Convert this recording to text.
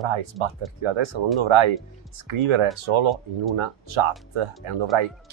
Sbatterti la testa, non dovrai scrivere solo in una chat e non dovrai